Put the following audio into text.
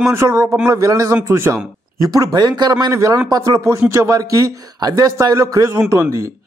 మనుషుల రూపంలో విలనిజం చూశాం. ఇప్పుడు భయంకరమైన విలన్ పాత్రలు పోషించే వారికి అదే స్థాయిలో క్రేజ్ ఉంటుంది.